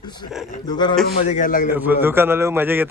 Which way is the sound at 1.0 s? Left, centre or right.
Left.